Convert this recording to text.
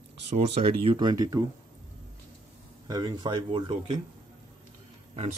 Source ID U22 having 5 volt, okay, and